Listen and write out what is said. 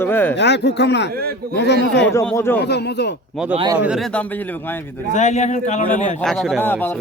হ্যাঁ, খুব খাম না, মজা মজা। মজো, মজো। মজা মজা। মজা পাওয়া যাবে। দাম বেশি নেবে গাঁয়ের ভিতরে। 100 টাকা।